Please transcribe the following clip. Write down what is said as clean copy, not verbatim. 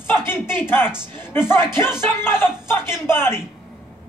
Fucking detox before I kill some motherfucking body!